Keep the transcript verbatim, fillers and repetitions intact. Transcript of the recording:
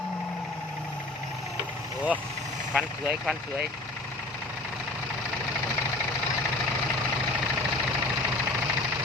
โอ้ควันสวยควันสวย